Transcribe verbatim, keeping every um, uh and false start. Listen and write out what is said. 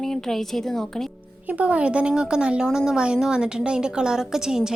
Try ചെയ്ത് നോക്കണേ. ഇപ്പോൾ വഴുതനങ്ങൊക്കെ നല്ലോണം ഒന്ന് വയന്ന് വന്നിട്ടുണ്ട്. അതിന്റെ കളറൊക്കെ ചേഞ്ച്.